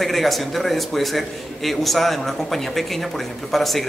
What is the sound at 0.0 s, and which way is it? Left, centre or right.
A man's voice, centre.